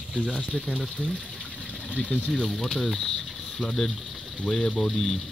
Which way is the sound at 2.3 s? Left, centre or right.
Centre.